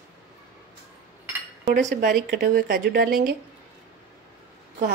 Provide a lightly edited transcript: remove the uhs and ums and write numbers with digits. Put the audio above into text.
थोड़े से बारीक कटे हुए काजू डालेंगे।